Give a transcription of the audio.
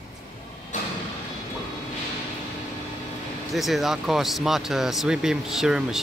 This is Arcor Smart Swing Beam Shearing Machine.